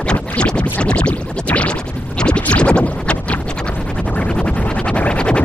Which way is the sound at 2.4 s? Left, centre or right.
Left.